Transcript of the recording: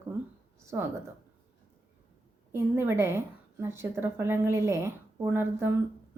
സ്വാഗതം. ഇന്നിവിടെ നക്ഷത്രഫലങ്ങളിലെ പുണർതം.